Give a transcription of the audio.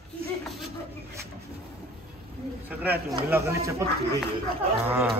Scratch होंगे लग नीचे पत्ती रही है। हाँ।